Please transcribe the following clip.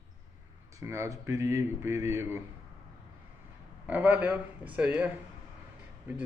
Sinal de perigo, perigo. Mas valeu, isso aí é. Vídeo.